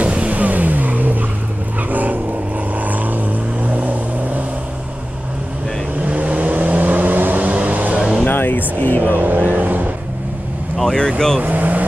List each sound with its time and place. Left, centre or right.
0.0 s vehicle: right
6.0 s vehicle: right
8.3 s music: left
9.1 s vehicle: right
10.8 s vehicle: centre
11.4 s vehicle: right